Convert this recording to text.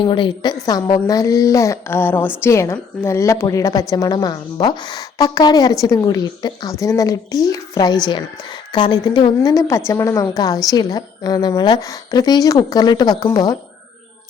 കൂടെ ഇട്ട് സംഭവം നല്ല റോസ്റ്റ് ചെയ്യണം. നല്ല പൊടിയുടെ പച്ചമണം മാറുമ്പോൾ തക്കാളി അരച്ചതും കൂടി ഇട്ട് അതിനെ നല്ല ഡീപ് ഫ്രൈ ചെയ്യണം. കാരണം ഇതിന്റെ ഒന്നിനും പച്ചമണം നമുക്ക് ആവശ്യമില്ല. നമ്മൾ പ്രത്യേകിച്ച് കുക്കറിലിട്ട് വെക്കുമ്പോൾ.